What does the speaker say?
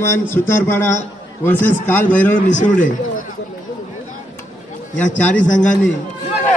सुतारपाडा versus काल भैरव निसुर्डे या चारही संघांनी.